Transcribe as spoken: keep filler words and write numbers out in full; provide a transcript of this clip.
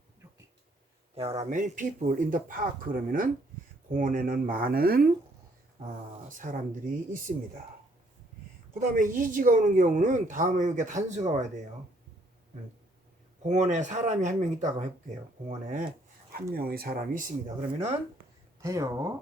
이렇게. There are many people in the park 그러면은 공원에는 많은 어, 사람들이 있습니다. 그 다음에 is가 오는 경우는 다음에 여기 단수가 와야 돼요. 음. 공원에 사람이 한 명 있다고 해볼게요. 공원에 한 명의 사람이 있습니다. 그러면은 there.